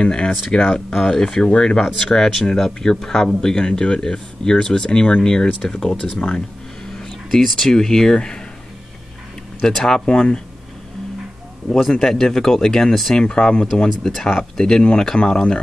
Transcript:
In the ass to get out. If you're worried about scratching it up, you're probably going to do it if yours was anywhere near as difficult as mine. These two here, the top one wasn't that difficult. Again, the same problem with the ones at the top. They didn't want to come out on their